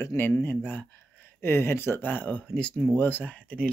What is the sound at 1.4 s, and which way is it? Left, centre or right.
Speech, left.